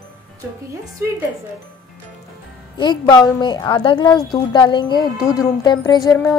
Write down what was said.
जो कि है स्वीट डेजर्ट। एक बाउल में आधा ग्लास दूध डालेंगे। दूध रूम टेम्परेचर में।